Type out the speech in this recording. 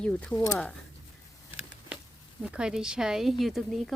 อยู่ทั่ว ไม่ค่อยได้ใช้อยู่ตรงนี้ก็